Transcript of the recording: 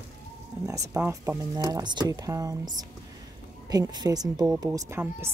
And that's a bath bomb in there, that's £2. Pink Fizz and Baubles Pamper